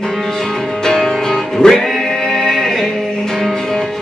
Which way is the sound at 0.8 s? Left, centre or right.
Centre.